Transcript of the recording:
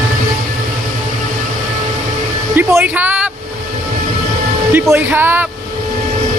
พี่ปุ๋ยครับ พี่ปุ๋ยครับ